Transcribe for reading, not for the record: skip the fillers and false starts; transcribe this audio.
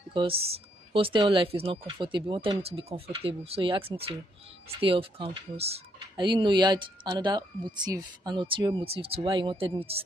Because hostel life is not comfortable. He wanted me to be comfortable. So he asked me to stay off campus. I didn't know he had another motive, an ulterior motive to why he wanted me to.